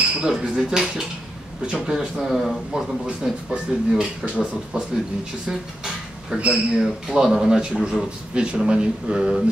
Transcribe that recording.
Куда же без летящих? Причем, конечно, можно было снять в последние, вот как раз вот в последние часы, когда они планово начали уже вот вечером они.